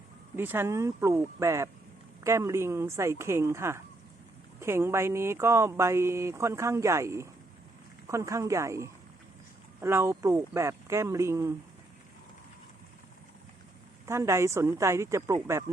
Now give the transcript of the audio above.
ดิฉันปลูกแบบแก้มลิงใส่เข่งค่ะ เข่งใบนี้ก็ใบค่อนข้างใหญ่ ค่อนข้างใหญ่ เราปลูกแบบแก้มลิง ท่านใดสนใจที่จะปลูกแบบ